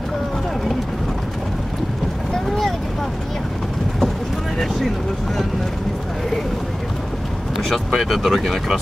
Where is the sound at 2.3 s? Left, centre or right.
Centre.